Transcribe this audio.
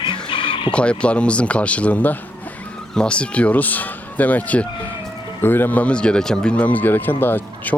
Bu kayıplarımızın karşılığında nasip diyoruz. Demek ki öğrenmemiz gereken, bilmemiz gereken daha çok.